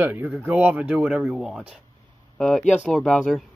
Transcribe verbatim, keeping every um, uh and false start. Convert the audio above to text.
You can go off and do whatever you want. Uh, yes, Lord Bowser.